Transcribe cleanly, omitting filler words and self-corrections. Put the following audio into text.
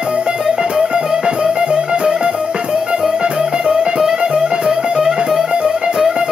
(no speech)